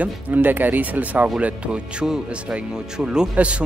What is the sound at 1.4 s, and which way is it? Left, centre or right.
Speech, right.